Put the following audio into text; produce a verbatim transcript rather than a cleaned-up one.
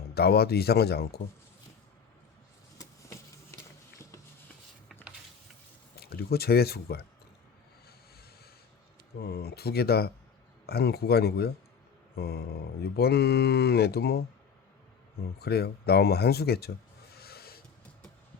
나와도 이상하지 않고. 그리고 제외수 구간, 어, 두 개 다 한 구간이고요. 어, 이번에도 뭐 어, 그래요. 나오면 한 수겠죠.